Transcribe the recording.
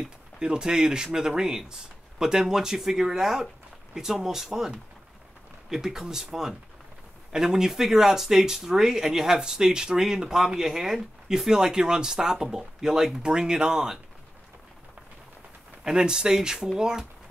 It'll tear you to smithereens. But then once you figure it out, it's almost fun. It becomes fun. And then when you figure out stage 3 and you have stage 3 in the palm of your hand, you feel like you're unstoppable. You're like, bring it on. And then stage 4,